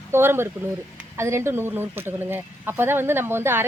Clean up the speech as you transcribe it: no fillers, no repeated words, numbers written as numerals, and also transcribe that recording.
துவரம்பருப்பு 100, அது ரெண்டும் 100 100 போட்டுக்கணுங்க. அப்போ தான் வந்து நம்ம வந்து.